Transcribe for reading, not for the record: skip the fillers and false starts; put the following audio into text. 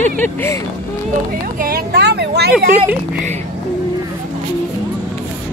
Cô Hiếu ghen đó, mày quay đi.